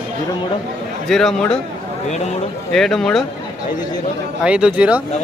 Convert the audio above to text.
03. 03. 73. 73. 50. 50.